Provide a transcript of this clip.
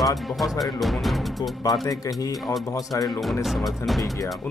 बाद बहुत सारे लोगों ने उनको बातें कही और बहुत सारे लोगों ने समर्थन भी किया।